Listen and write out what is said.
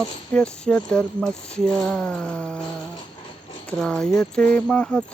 అప్యస్య ధర్మస్య త్రాయతే మహత్.